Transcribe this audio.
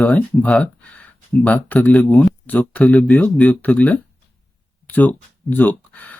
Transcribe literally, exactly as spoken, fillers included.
হয় ভাগ, ভাগ থাকলে গুণ, যোগ থাকলে বিয়োগ, বিয়োগ থাকলে যোগ যোগ।